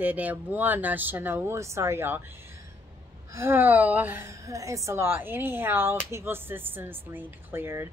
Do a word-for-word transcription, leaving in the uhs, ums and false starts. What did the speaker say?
Sorry, y'all. Oh, it's a lot. Anyhow, people's systems need cleared.